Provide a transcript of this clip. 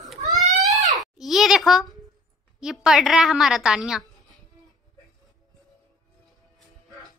ये देखो, ये पढ़ रहा है हमारा तानिया।